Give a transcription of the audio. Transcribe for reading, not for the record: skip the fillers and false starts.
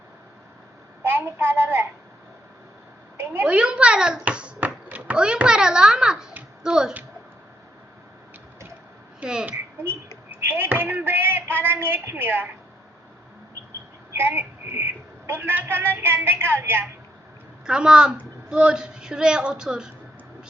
Yani paralı. Benim Oyun paralı. Oyun paralı ama dur. He. Şey, benim böyle param yetmiyor. Sen bundan sonra sende kalacağım. Tamam. Dur. Şuraya otur.